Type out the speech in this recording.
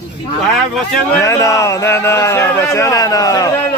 Ah, você não é não, não é não, você não é não.